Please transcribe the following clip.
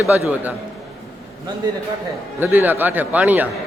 બાજુ હતા? નદીના કાંઠે. નદીના કાંઠે પાણિયા.